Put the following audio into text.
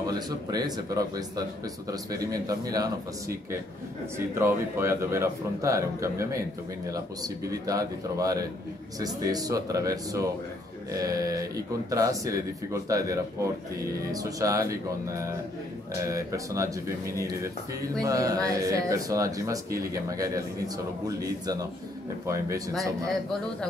Le sorprese, però questo trasferimento a Milano fa sì che si trovi poi a dover affrontare un cambiamento, quindi la possibilità di trovare se stesso attraverso i contrasti e le difficoltà dei rapporti sociali con i personaggi femminili del film. Quindi, e i personaggi maschili che magari all'inizio lo bullizzano e poi invece insomma. Ma è voluta